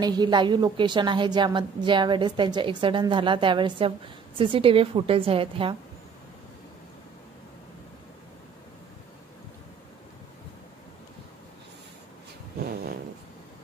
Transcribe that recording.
आणि ही live location आहे, ज्या वेळेस त्यांचा ॲक्सिडेंट झाला त्यावेळेसच्या CCTV footage आहेत ह्या.